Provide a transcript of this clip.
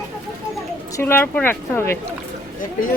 চুলার উপর রাখতে হবে।